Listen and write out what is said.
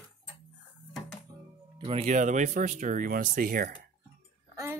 You want to get out of the way first, or you want to stay here?